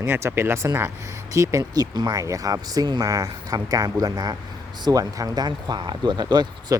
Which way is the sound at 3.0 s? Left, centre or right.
Right.